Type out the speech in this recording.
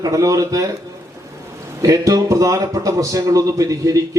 കടലോരത്തെ ഏറ്റവും പ്രധാനപ്പെട്ട പ്രശ്നങ്ങളൊന്ന് പരിഹരിക്കുക.